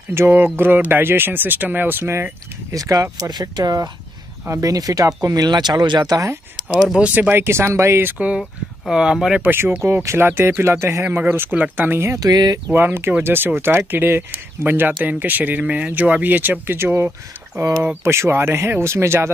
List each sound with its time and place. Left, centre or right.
0.3 s speech: right
2.7 s speech: right
4.5 s speech: right
6.7 s speech: centre
7.2 s speech: right
7.4 s speech: right
8.1 s speech: right
8.9 s speech: centre
9.4 s speech: right
11.1 s speech: right
12.2 s speech: right
12.7 s speech: right
16.7 s speech: right